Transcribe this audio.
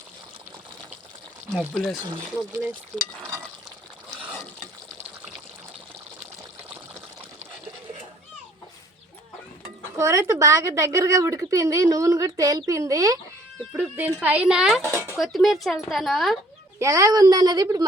మబ్బులేస్తుంది. మబ్బులేస్తుంది. కూర అయితే బాగా దగ్గరగా ఉడికిపోయింది, నూనె కూడా తేలిపోయింది. ఇప్పుడు దీనిపైన కొత్తిమీర చల్లుతాను. ఎలా ఉందన్నది ఇప్పుడు.